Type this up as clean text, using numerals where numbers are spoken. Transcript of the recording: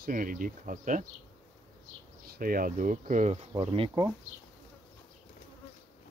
Sunt ridicate. Să-i aduc formicul.